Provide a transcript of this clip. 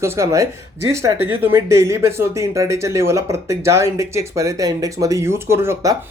करणार आहे, जी स्ट्रॅटेजी तुम्ही डेली बेसवरती इंट्राडेच्या लेवलला प्रत्येक ज्या इंडेक्सची एक्सपायरी आहे त्या इंडेक्समध्ये यूज करू शकता.